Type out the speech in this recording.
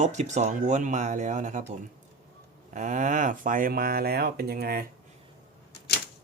-12 โวลต์มาแล้วนะครับผม ไฟมาแล้วเป็นยังไง